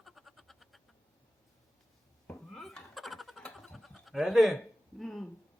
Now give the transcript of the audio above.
Ready?